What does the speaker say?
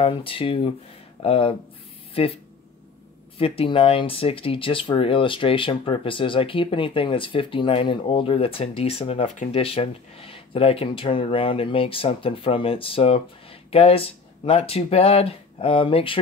To 59, 60, just for illustration purposes. I keep anything that's 59 and older that's in decent enough condition that I can turn it around and make something from it. So guys, not too bad. Make sure